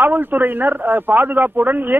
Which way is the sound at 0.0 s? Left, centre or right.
Right.